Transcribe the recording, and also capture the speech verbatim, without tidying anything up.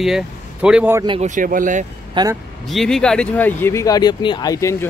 है, थोड़ी बहुत नेगोशिएबल है, है ना। ये भी गाड़ी जो है, ये भी गाड़ी अपनी आई टेन जो।